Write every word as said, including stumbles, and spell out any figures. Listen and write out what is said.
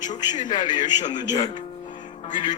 Çok şeyler yaşanacak. Gülü.